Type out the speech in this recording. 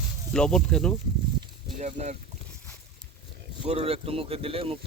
লবণ কেন? যে আপনার গরুর একটু মুখে দিলে মুখ।